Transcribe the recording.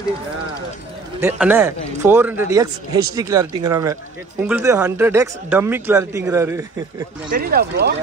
அண்ணே 400x HD கிளாரிட்டிங்கிறாங்க, உங்களுது 100x dummy கிளாரிட்டிங்கிறாரு. தெரியுதா ப்ரோ?